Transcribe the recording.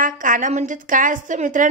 काना म्हणजेच काय असतं मित्रांनो?